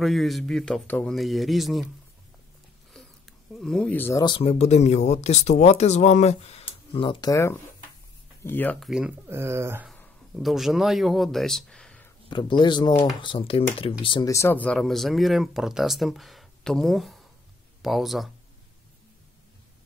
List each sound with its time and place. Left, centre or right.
0.0 s speech: centre
2.9 s speech: centre
9.8 s speech: centre
12.3 s speech: left; by 18.3 s centre